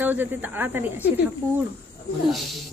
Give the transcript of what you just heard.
যাতে তাড়াতাড়ি আসে ঠাকুর।